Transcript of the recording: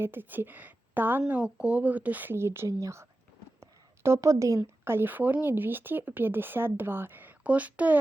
Етиці та наукових дослідженнях. Топ-1 Каліфорнії 252. Коштує.